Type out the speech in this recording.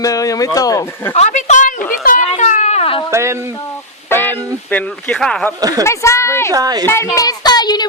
เนยยังไม่จบ อ๋อพี่ต้นพี่ต้นค่ะ เป็น เป็นขี้ข้าครับ ไม่ใช่ ไม่ใช่ เป็นมิสเตอร์ยูนิ